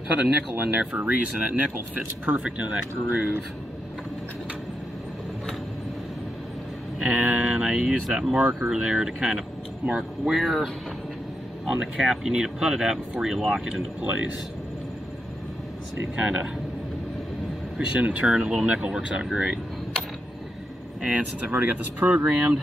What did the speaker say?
Put a nickel in there for a reason. That nickel fits perfect into that groove. And I use that marker there to kind of mark where on the cap you need to put it at before you lock it into place. So you kind of push in and turn, the little nickel works out great. And since I've already got this programmed,